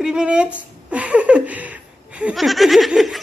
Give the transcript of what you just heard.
3 minutes.